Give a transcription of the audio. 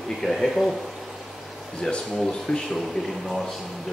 Ika Heckel is our smallest fish, so we'll get him nice and